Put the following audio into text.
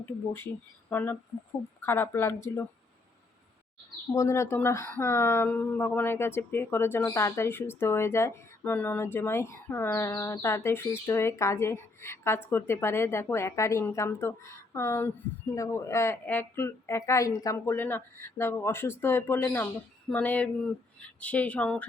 একটু বসি, আমার না খুব খারাপ লাগছিলো। বন্ধুরা, তোমরা ভগবানের কাছে প্রে করো যেন তাড়াতাড়ি সুস্থ হয়ে যায় আমার ননদ জামাই, তাড়াতাড়ি সুস্থ হয়ে কাজ করতে পারে। দেখো একার ইনকাম তো, দেখো একা ইনকাম করলে না, দেখো অসুস্থ হয়ে পড়লে না, মানে সেই সংসার।